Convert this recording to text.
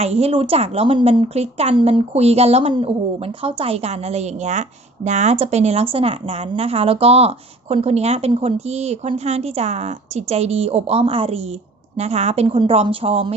ๆ ให้รู้จักแล้วมันคลิกกันมันคุยกันแล้วมันโอ้โหมันเข้าใจกันอะไรอย่างเงี้ยนะจะเป็นในลักษณะนั้นนะคะ แล้วก็คนคนนี้เป็นคนที่ค่อนข้างที่จะจิตใจดีอบอ้อมอารีนะคะ เป็นคนรอมชอมไม่